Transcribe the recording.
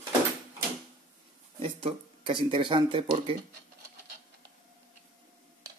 Esto que es interesante porque